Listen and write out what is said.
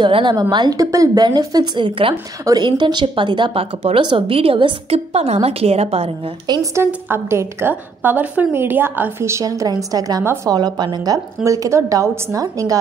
வீடியோவில் நம்ம multiple benefits இருக்கிற ஒரு இன்டர்ன்ஷிப் பற்றி தான் பார்க்க போகிறோம். ஸோ வீடியோவை ஸ்கிப் பண்ணாமல் கிளியராக பாருங்கள். இன்ஸ்டன்ட் அப்டேட்க்கு பவர்ஃபுல் மீடியா அஃபிஷியல்ங்கிற இன்ஸ்டாகிராமை ஃபாலோ பண்ணுங்கள். உங்களுக்கு ஏதோ டவுட்ஸ்னால் நீங்கள்